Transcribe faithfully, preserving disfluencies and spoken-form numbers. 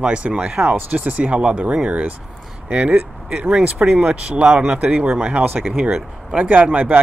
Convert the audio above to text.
Device in my house just to see how loud the ringer is. And it, it rings pretty much loud enough that anywhere in my house I can hear it. But I've got my back.